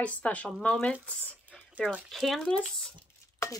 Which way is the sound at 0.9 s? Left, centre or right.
Right.